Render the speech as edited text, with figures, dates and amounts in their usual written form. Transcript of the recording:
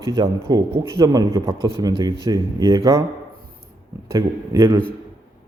바뀌지 않고 꼭지점만 이렇게 바꿨으면 되겠지. 얘가 되고 얘를.